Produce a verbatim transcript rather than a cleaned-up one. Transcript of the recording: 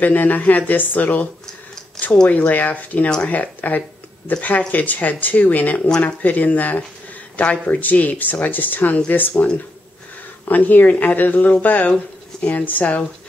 And then I had this little toy left. You know, I had, I, the package had two in it. One I put in the diaper Jeep, so I just hung this one on here and added a little bow. And so